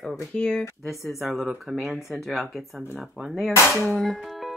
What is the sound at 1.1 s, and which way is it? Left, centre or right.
Speech, centre.